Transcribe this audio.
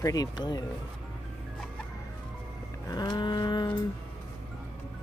Pretty blue.